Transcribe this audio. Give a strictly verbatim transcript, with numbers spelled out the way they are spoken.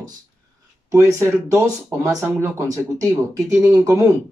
Puede ser dos o más ángulos consecutivos. ¿Qué tienen en común?